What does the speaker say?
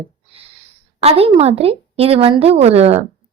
அதே மாதிரி இது வந்து ஒரு